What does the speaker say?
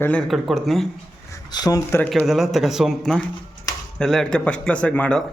ಎಳ್ನೀರು ಕಟ್ಕೊಡ್ತೀನಿ. ಸೋಂಪು ಥರ ಕೇಳ್ದಲ್ಲ, ತಗ ಸೋಂಪನ್ನ. ಎಲ್ಲ ಅಡಿಕೆ ಫಸ್ಟ್ ಕ್ಲಾಸಾಗಿ ಮಾಡು.